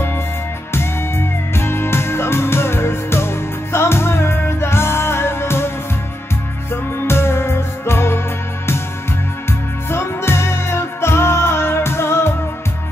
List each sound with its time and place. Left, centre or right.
0.7 s music: left
6.7 s music: left
9.5 s music: left